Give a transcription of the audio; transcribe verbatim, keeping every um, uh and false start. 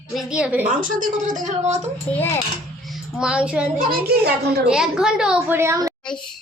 বুঝতে হবে। মাংস আনতে কতটা দেরি হলো বাবা তো? ঠিক আছে, মাংস আনতে ওখানে কি এক ঘন্টার এক ঘন্টা ওপরে আমরা।